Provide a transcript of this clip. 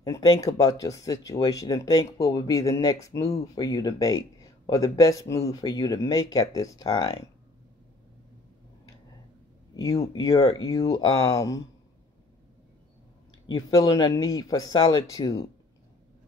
And think about your situation and think what would be the next move for you to make, or the best move for you to make at this time. You're feeling a need for solitude.